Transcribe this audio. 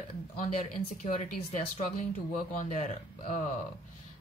On their insecurities. They are struggling to work on their